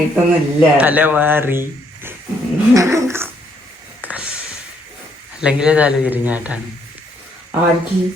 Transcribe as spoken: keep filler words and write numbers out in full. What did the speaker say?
കിട്ടുന്നില്ല. തലമാറി. അല്ലെങ്കിൽ തല തിരിഞ്ഞാട്ടാണ്. ആർക്ക്?